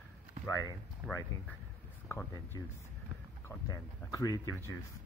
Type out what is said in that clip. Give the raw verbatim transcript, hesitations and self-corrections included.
Writing, writing, content juice, content, uh, creative juice.